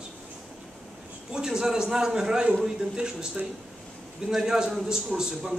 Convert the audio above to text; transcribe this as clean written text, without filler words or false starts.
Путін зараз з нами грає в гру ідентичностей, він нав'язаний дискурси.